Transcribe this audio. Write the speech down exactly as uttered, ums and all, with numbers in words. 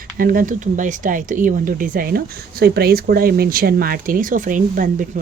ನನಗಂತೂ ತುಂಬ ಇಷ್ಟ ಆಯಿತು ಈ ಒಂದು ಡಿಸೈನು. ಸೊ ಈ ಪ್ರೈಸ್ ಕೂಡ ಮೆನ್ಷನ್ ಮಾಡ್ತೀನಿ. ಸೊ ಫ್ರಂಟ್ ಬಂದುಬಿಟ್ಟು.